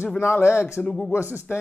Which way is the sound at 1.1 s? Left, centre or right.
Right.